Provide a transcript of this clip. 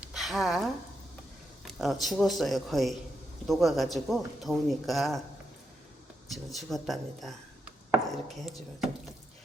다 죽었어요. 거의 녹아가지고 더우니까 지금 죽었답니다. 이렇게 해주면 좀.